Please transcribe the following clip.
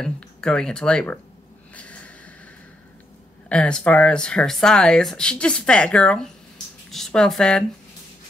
Going into labor. And as far as her size, she's just a fat girl. She's well fed.